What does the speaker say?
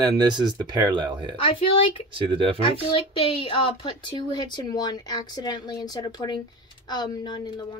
And this is the parallel hit. I feel like... See the difference? I feel like they put two hits in one accidentally instead of putting none in the one.